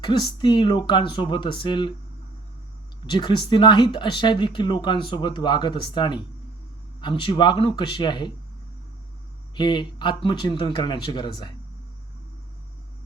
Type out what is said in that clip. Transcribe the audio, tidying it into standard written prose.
ख्रिस्ती लोकांसोबत असेल, जे ख्रिस्ती नाहीत अशा देखील लोकांसोबत वागत असताना आमची वागणूक कशी आहे हे आत्मचिंतन करण्याची गरज आहे.